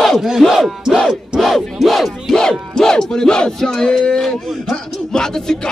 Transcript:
Mata esse cara.